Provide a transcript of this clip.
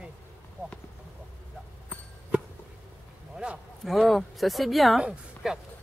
Voilà. Oh, ça c'est bien. Hein. 4.